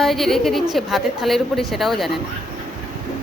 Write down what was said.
যে রেখে দিচ্ছে ভাতের থালের উপরে সেটাও জানে না।